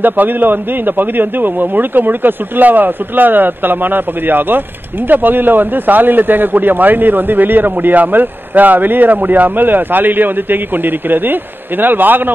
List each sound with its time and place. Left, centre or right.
0.0 s a man's voice: right